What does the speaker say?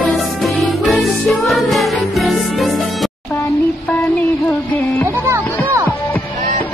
We wish you a Merry Christmas. पानी पानी हो गए।